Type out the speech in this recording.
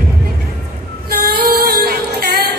No one.